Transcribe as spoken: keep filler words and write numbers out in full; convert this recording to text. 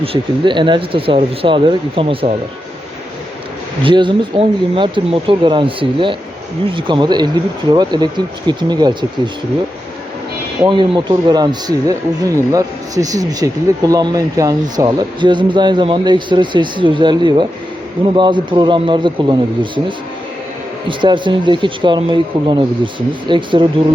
Bir şekilde enerji tasarrufu sağlayarak yıkama sağlar. Cihazımız on yıl inverter motor garantisiyle yüz yıkamada elli bir kilowatt elektrik tüketimi gerçekleştiriyor. on yıl motor garantisiyle uzun yıllar sessiz bir şekilde kullanma imkanınızı sağlar. Cihazımız aynı zamanda ekstra sessiz özelliği var. Bunu bazı programlarda kullanabilirsiniz. İsterseniz leke çıkarmayı kullanabilirsiniz. Ekstra durulama